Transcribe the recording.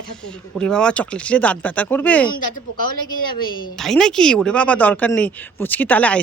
ওরে বাবা, চকলেট খেলে দাঁত ব্যথা করবে? দাঁতে পোকাও লেগে যাবে। তাই নাকি? ওরে বাবা, দরকার নেই পুচকি, তাহলে।